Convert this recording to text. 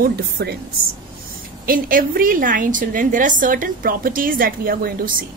Difference. In every line, children, there are certain properties that we are going to see.